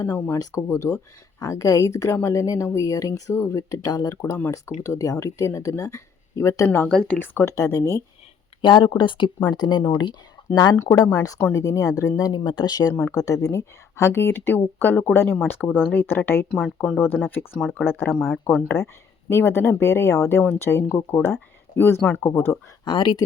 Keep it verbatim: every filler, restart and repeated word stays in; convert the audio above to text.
ನಾವು ಮಾಡಿಸ್ಕೋಬೋದು. ಹಾಗೆ ಐದು ಗ್ರಾಮಲ್ಲೇ ನಾವು earrings with dollar ಕೂಡ ಮಾಡಿಸ್ಕೋಬೋದು. ಅದು ಯಾವ ರೀತಿ ಅನ್ನೋದನ್ನು ಇವತ್ತಿನ ವ್ಲಾಗಲ್ಲಿ ತಿಳಿಸ್ಕೊಡ್ತಾ ಇದ್ದೀನಿ. ಯಾರು ಕೂಡ ಸ್ಕಿಪ್ ಮಾಡ್ತೀನಿ ನೋಡಿ. ನಾನು ಕೂಡ ಮಾಡಿಸ್ಕೊಂಡಿದ್ದೀನಿ, ಅದರಿಂದ ನಿಮ್ಮ ಹತ್ರ ಶೇರ್ ಮಾಡ್ಕೊತಾ ಇದ್ದೀನಿ. ಹಾಗೆ ಈ ರೀತಿ ಉಕ್ಕಲ್ಲೂ ಕೂಡ ನೀವು ಮಾಡಿಸ್ಕೋಬೋದು. ಅಂದರೆ ಈ ಥರ ಟೈಟ್ ಮಾಡಿಕೊಂಡು ಅದನ್ನು ಫಿಕ್ಸ್ ಮಾಡ್ಕೊಳ್ಳೋ ಥರ ಮಾಡಿಕೊಂಡ್ರೆ ನೀವು ಅದನ್ನು ಬೇರೆ ಯಾವುದೇ ಒಂದು ಚೈನ್ಗೂ ಕೂಡ ಯೂಸ್ ಮಾಡ್ಕೋಬೋದು. ಆ ರೀತಿ.